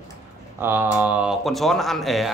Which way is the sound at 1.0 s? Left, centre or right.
Centre.